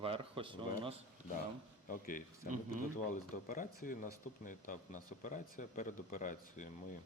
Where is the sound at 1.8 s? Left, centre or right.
Left.